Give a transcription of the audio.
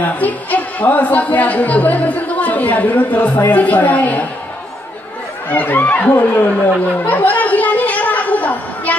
Oh, Sophia dulu. Nggak boleh bersentuhan. Sophia dulu terus sayang-sayang ya. Oke. Boleh. Kowe orang gila nih nek ora aku toh. Ya.